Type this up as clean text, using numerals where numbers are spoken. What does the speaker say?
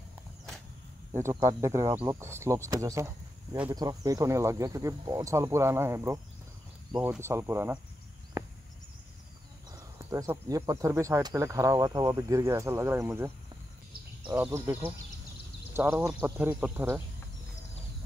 ये जो काट देख रहे हो आप लोग स्लोप्स के जैसा, ये अभी थोड़ा फेक होने लग गया क्योंकि बहुत साल पुराना है ब्रो, बहुत ही साल पुराना। तो ऐसा ये पत्थर भी शायद पहले खड़ा हुआ था, वो अभी गिर गया ऐसा लग रहा है मुझे। आप लोग देखो चारों ओर पत्थर ही पत्थर है।